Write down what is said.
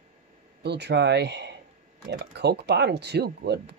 We'll try. We have a Coke bottle too. Good.